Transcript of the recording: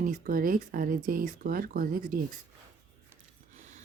Square x আর এই যে square cos x dx.